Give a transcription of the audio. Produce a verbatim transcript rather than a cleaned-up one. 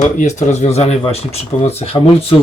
Jest to rozwiązane właśnie przy pomocy hamulców.